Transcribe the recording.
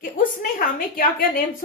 कि उसने हमें क्या क्या नेम।